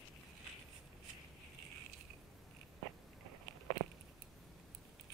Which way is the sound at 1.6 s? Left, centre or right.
Right.